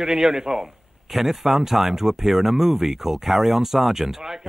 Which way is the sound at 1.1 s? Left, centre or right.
Centre.